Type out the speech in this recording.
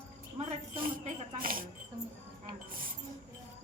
मराठी समजतंय का चांगलं? हां.